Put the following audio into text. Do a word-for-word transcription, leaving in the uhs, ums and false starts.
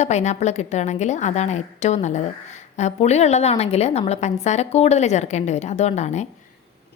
Pineapple കിട്ടുകയാണെങ്കിൽ അതാണ് ഏറ്റവും നല്ലത്. പുളിയുള്ളതാണെങ്കിൽ നമ്മൾ പഞ്ചസാര കൂടുതൽ ചേർക്കേണ്ടി വരും, അതുകൊണ്ടാണ്.